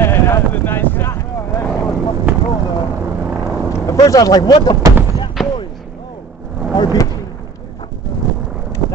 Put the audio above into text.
That was a nice shot. At first I was like, what the f is that noise? Oh, RPG.